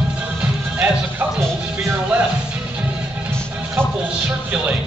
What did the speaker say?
As a couple, veer left. Couples circulate.